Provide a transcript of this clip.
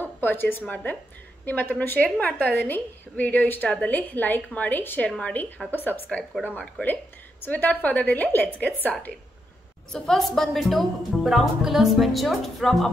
Purchase ಮಾಡಿದೆ. ನಿಮ್ಮ ಹತ್ರನೂ ಶೇರ್ ಮಾಡ್ತಾ ಇದ್ದೀನಿ. ವಿಡಿಯೋ ಇಷ್ಟ ಆದಲ್ಲಿ ಲೈಕ್ ಮಾಡಿ, ಶೇರ್ ಮಾಡಿ ಹಾಗೂ ಸಬ್ಸ್ಕ್ರೈಬ್ ಕೂಡ ಮಾಡ್ಕೊಳ್ಳಿ. So without further delay, let's get started. So first ಬಂದ್ಬಿಟ್ಟು brown colour sweat shirt from.